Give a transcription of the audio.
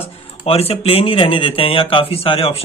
और इसे प्लेन ही रहने देते हैं। यहाँ काफी सारे ऑप्शन।